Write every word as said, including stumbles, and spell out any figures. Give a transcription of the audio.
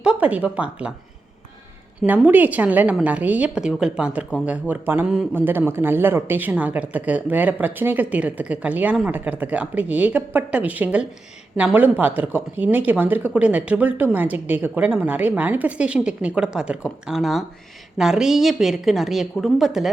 இப்போ பதிவை பார்க்கலாம். நம்முடைய சேனலில் நம்ம நிறைய பதிவுகள் பார்த்துருக்கோங்க. ஒரு பணம் வந்து நமக்கு நல்ல ரொட்டேஷன் ஆகிறதுக்கு, வேறு பிரச்சனைகள் தீரத்துக்கு, கல்யாணம் நடக்கிறதுக்கு, அப்படி ஏகப்பட்ட விஷயங்கள் நம்மளும் பார்த்துருக்கோம். இன்றைக்கி வந்திருக்கக்கூடிய இந்த triple two magic டேக்கு கூட நம்ம நிறைய மேனிஃபெஸ்டேஷன் டெக்னிக் கூட பார்த்துருக்கோம். ஆனால் நிறைய பேருக்கு, நிறைய குடும்பத்தில்.